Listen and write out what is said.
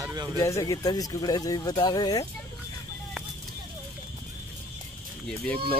जैसे कि तनिष्क कुकड़े जी बता रहे हैं। ये भी एक।